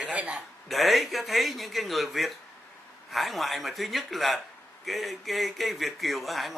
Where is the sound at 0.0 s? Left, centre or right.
Centre.